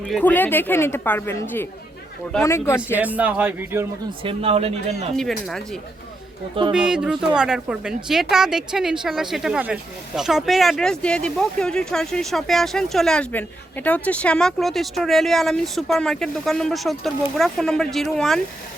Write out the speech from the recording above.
খুলে দেখে নিতে পারবেন। জি, অনেক গর্জিয়াস। সেম না হয়, ভিডিওর মতন সেম না হলে নিবেন না। নিবেন না, জি। খুবই দ্রুত অর্ডার করবেন, যেটা দেখছেন ইনশাল্লাহ সেটা পাবেন। শপের অ্যাড্রেস দিয়ে দিব, কেউ যদি সরাসরি শপে আসেন চলে আসবেন। এটা হচ্ছে শ্যামা cloth store, railway Alamin super market, দোকান নম্বর 70, বগুড়া। Phone number 01।